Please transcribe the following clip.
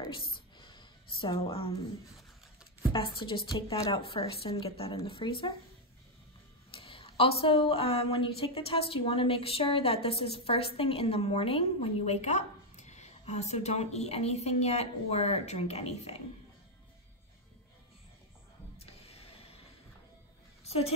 So best to just take that out first and get that in the freezer. Also, when you take the test, you want to make sure that this is first thing in the morning when you wake up. So don't eat anything yet or drink anything. So